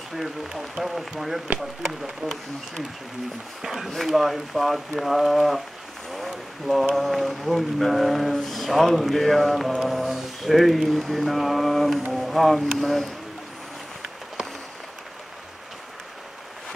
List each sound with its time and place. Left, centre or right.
0.1 s speech: centre